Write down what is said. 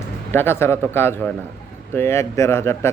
টাকা ছাড়া তো কাজ হয় না। তো 1-1.5 হাজার টাকা।